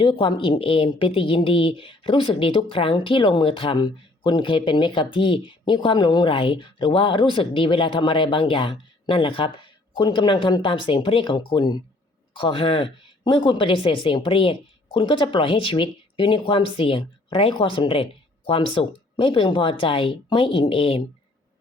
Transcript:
ด้วยความอิ่มเอมปิติยินดี รู้สึกดีทุกครั้งที่ลงมือทำคุณเคยเป็นไหมครับที่มีความหลงใหล หรือว่ารู้สึกดีเวลาทำอะไรบางอย่าง นั่นแหละครับ คุณกำลังทำตามเสียงเพรียกของคุณ ข้อ 5 เมื่อคุณปฏิเสธเสียงเพรียก คุณก็จะปล่อยให้ชีวิตอยู่ในความเสี่ยง ไร้ความสำเร็จ ความสุข ไม่พึงพอใจ ไม่อิ่มเอม